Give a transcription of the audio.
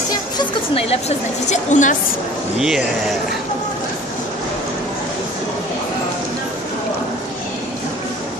Wszystko co najlepsze znajdziecie u nas. Yeah!